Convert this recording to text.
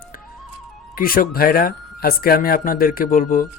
কৃষক ভাইরা, আজকে আমি আপনাদেরকে বলবো।